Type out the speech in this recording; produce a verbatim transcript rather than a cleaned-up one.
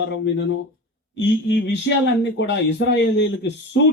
వినను. ఈ ఈ విషయాలన్నీ కూడా ఇశ్రాయేలీలకు.